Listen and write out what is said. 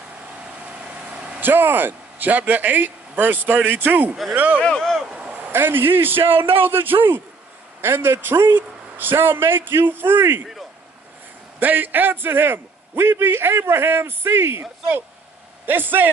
John chapter 8, verse 32. And ye shall know the truth, and the truth shall make you free. They answered him, we be Abraham's seed. So they saying